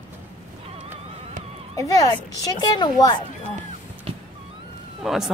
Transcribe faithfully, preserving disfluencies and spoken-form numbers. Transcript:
Is it a chicken or what? No, it's not.